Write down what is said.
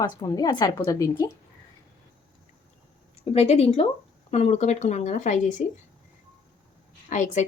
పసుపు ఉంది, అది సరిపోతుంది దీనికి. ఇప్పుడైతే దీంట్లో మనం ఉడకబెట్టుకున్నాం కదా ఫ్రై చేసి ఆ ఎగ్స్.